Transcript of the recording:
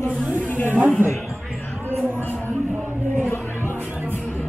Monthly.